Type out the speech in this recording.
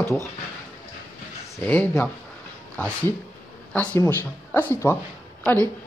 Un tour. C'est bien. Assis. Assis, mon chien. Assis-toi. Allez.